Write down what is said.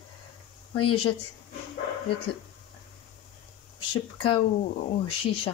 وهي جات مشبكه وهشيشه.